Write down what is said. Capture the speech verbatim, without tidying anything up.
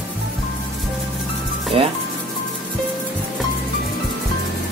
Ya.